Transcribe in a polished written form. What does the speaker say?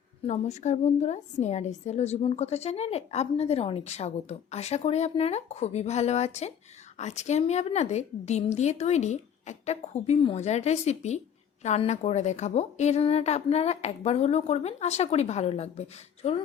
নমস্কার বন্ধুরা, স্নেহা রেসেল ও জীবনকথা চ্যানেলে আপনাদের অনেক স্বাগত। আশা করি আপনারা খুবই ভালো আছেন। আজকে আমি আপনাদের ডিম দিয়ে তৈরি একটা খুবই মজার রেসিপি রান্না করে দেখাবো। এই রান্নাটা আপনারা একবার হলেও করবেন, আশা করি ভালো লাগবে। চলুন।